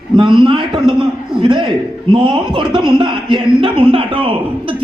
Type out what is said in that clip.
നന്നായിട്ടുണ്ടെന്ന്. ഇതേ നോം കൊടുത്ത മുണ്ട, എന്റെ മുണ്ടാട്ടോ.